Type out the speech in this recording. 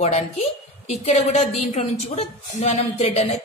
ఇక్కడ కూడా దీంట్లో నుంచి కూడా మనం థ్రెడ్ అనేది.